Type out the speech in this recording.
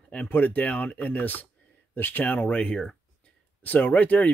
and put it down in this channel right here. So right there,